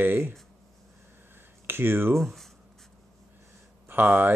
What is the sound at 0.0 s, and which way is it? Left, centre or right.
Speech, right.